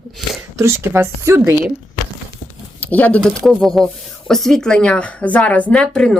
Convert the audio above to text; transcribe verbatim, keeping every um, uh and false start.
Трошки вас сюди. Я додаткового освітлення зараз не приношу.